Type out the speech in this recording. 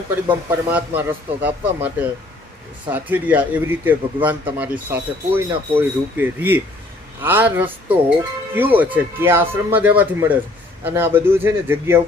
પરિબમ પરમાત્મા રસ્તો કાપવા માટે સાથી રહ્યા, એવી રીતે ભગવાન તમારી સાથે કોઈના કોઈ રૂપે રીએ. આ રસ્તો કયો છે, કે આશ્રમમાં જવાથી મળે છે? અને આ બધું છે ને જગ્યા.